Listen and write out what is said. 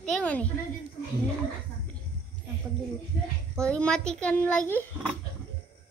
Tengok nih. Angkat dulu. Kalau dimatikan lagi.